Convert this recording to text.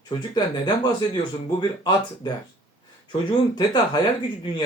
Çocuk da neden bahsediyorsun, bu bir at der. Çocuğun teta hayal gücü dünyası.